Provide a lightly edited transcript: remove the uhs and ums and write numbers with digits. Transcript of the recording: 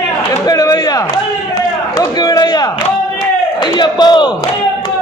ఎక్కడివయ్యా తొక్కి విడయ్యా అయ్యప్పో.